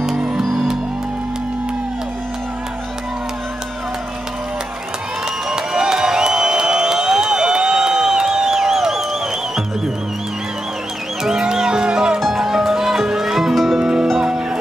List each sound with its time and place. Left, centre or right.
5.5 s music: centre
11.2 s music: centre
12.2 s music: centre
13.7 s music: centre